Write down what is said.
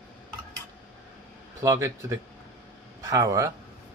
Plug it to the power.